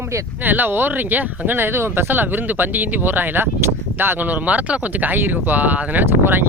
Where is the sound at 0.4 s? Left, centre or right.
Right.